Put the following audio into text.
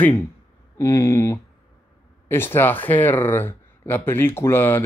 Fin, esta Her, la película.